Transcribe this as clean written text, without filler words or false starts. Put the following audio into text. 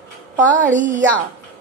પાળિયા.